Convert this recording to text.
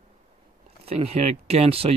Thing here again, so